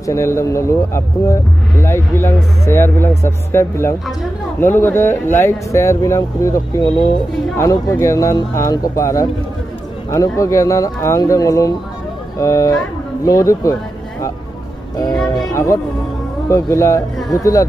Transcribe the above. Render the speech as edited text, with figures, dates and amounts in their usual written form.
Channel dém nolu appíngé like bilang, share bilang, subscribe bilang. Noluk édé like, share binam kídí dokki ngolu anupé gernan angko parak. Anupé gernan ang dé ngolum lodípé, agotpé gíla gítíla.